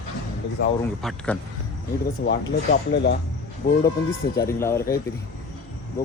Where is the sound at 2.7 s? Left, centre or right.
Left.